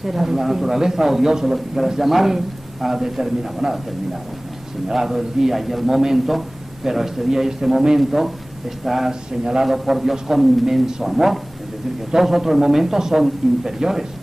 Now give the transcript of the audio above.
La naturaleza o Dios o lo que quieras llamar, ha determinado, bueno, ha determinado, señalado el día y el momento, pero este día y este momento está señalado por Dios con inmenso amor. Es decir, que todos los otros momentos son inferiores.